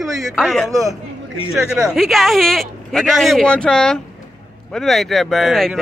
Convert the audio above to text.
You kind of look. Check it out. He got hit. I got hit one time, but it ain't that bad.